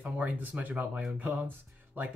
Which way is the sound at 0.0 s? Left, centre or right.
Right.